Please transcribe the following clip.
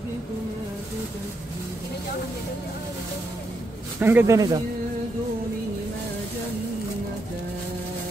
Ang ganda nito.